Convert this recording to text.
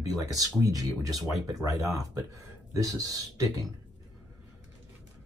Be like a squeegee, it would just wipe it right off, but this is sticking.